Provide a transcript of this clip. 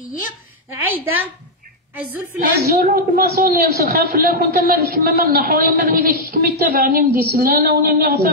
Ɛayda, azul fell-am. Azul a weltma Sonia, mselxir fell-akent, ama d kemm, ama d Nna Ḥuriya, ama d widak i kem-ittabaɛen i m-d-isellen, a wen-iniɣ.